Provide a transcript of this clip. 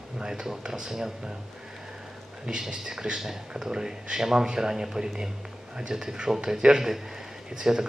На эту трансцендентную личность Кришны, который Шьямам Хиранья Паридим, одетый в желтые одежды и цвета.